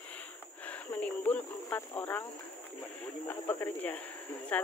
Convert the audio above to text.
Menimbun 4 orang pekerja. Saat